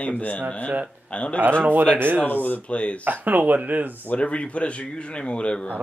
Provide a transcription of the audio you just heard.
Then, Snapchat. Man. I don't know what it is. All over the place. I don't know what it is. Whatever you put as your username or whatever. I